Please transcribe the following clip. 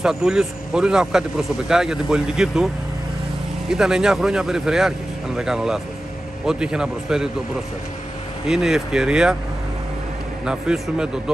Σατούλης, χωρίς να έχω κάτι προσωπικά για την πολιτική του, ήταν 9 χρόνια περιφερειάρχης, αν δεν κάνω λάθος. Ό,τι είχε να προσφέρει το πρόσφερε. Είναι η ευκαιρία να αφήσουμε τον τόπο.